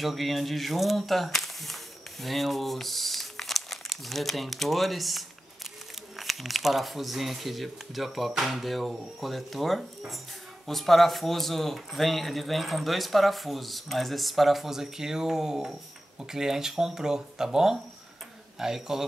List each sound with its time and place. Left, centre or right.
0.0 s a man's voice: centre